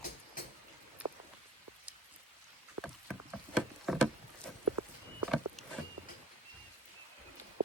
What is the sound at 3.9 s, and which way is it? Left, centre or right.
Rowboat, centre.